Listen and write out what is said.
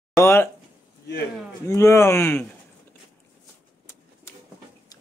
Yeah.